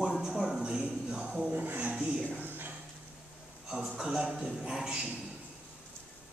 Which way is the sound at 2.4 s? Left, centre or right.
Right.